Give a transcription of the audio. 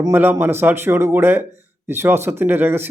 നിർമ്മല മനസാക്ഷിയോടുകൂടെ വിശ്വാസത്തിന്റെ രഹസ്യ.